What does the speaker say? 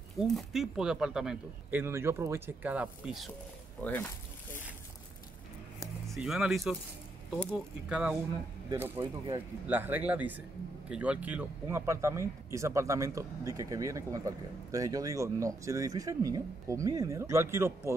Un tipo de apartamento en donde yo aproveche cada piso. Por ejemplo, si yo analizo todo y cada uno de los proyectos que hay aquí, la regla dice que yo alquilo un apartamento y ese apartamento dice que viene con el parqueo. Entonces yo digo, no, si el edificio es mío, con mi dinero, yo alquilo por